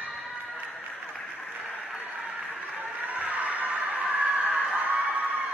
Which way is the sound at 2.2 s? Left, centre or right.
Right.